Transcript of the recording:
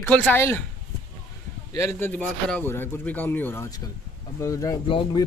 खोल साहिल। यार इतना दिमाग ख़राब हो रहा है, कुछ भी काम नहीं हो रहा आजकल। अब व्लॉग भी।